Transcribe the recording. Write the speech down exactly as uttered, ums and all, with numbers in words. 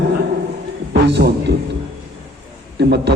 ಬಯಸುವಂಥದ್ದು ನಿಮ್ಮ.